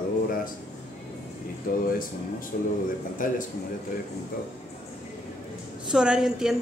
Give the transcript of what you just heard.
Y todo eso, ¿no? Solo de pantallas, como ya te había comentado. Su horario en tienda.